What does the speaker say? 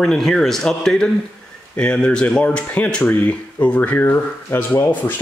In here is updated, and there's a large pantry over here as well for